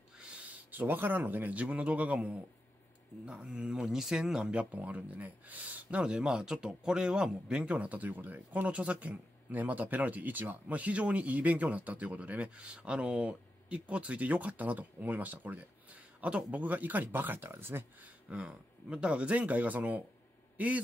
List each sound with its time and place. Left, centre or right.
0.2 s a sound: centre
0.7 s speech: right
18.3 s speech: centre